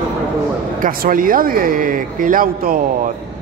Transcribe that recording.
Muy bueno. Casualidad que el auto